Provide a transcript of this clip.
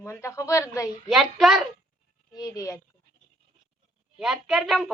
મને તો ખબર જ નહીં. યાદ કર. એ રે યાદ. યાદ કર તમ.